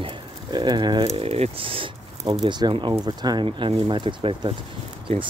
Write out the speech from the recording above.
It's obviously on overtime, and you might expect that things